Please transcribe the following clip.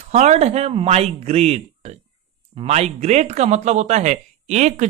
Third है migrate. Migrate का मतलब होता है एक